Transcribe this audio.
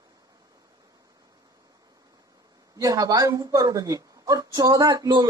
ये हवाएं ऊपर उठ गई और 14 किलोमीटर।